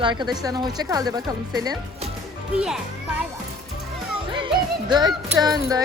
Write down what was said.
Arkadaşlarına hoşça kal de bakalım Selin. Bye. Bye bye. Döktün.